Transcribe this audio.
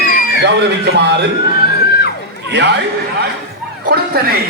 கௌரவிக்குமாறு Yazh Kudathanai.